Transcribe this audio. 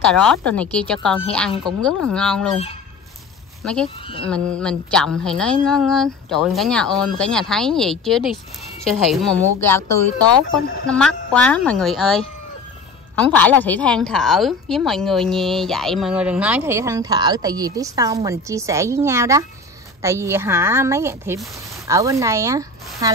Cà rốt rồi này kia cho con thì ăn cũng rất là ngon luôn. Mấy cái mình trồng thì nó trời ơi, cả nhà ơi, mà cả nhà thấy gì chứ đi siêu thị mà mua rau tươi tốt quá, nó mắc quá mọi người ơi. Không phải là Thủy than thở với mọi người như vậy, mọi người đừng nói Thủy than thở, tại vì biết sao mình chia sẻ với nhau đó. Tại vì hả mấy thì ở bên đây á.